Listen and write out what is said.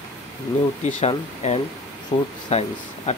Nutrition and food science.